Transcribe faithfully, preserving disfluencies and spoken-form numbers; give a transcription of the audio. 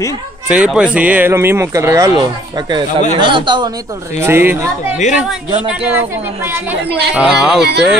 Sí, pues sí, es lo mismo que el regalo. O sea que está bien. Bueno, está bonito el regalo. Sí. Miren. Yo me quedo con la mochila. Ajá, usted.